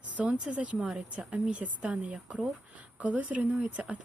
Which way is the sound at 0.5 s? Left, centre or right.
Right.